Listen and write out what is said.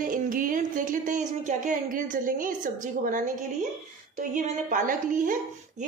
Ingredients देख लेते हैं, इसमें क्या क्या इंग्रेडिएंट्स चलेंगे इस सब्जी को बनाने के लिए। तो ये मैंने पालक ली है, ये।